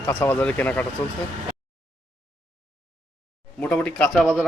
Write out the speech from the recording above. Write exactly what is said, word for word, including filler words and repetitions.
কাঁচা বাজারে কেনাকাটা চলছে। মোটামুটি কাঁচা বাজার।